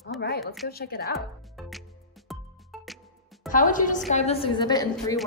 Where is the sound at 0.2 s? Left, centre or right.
Left.